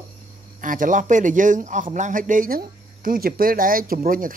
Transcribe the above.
អាចន្លោះពេលដែលយើងអស់កម្លាំងហើយដេកហ្នឹងគឺជាពេលដែលជំរុញឲ្យ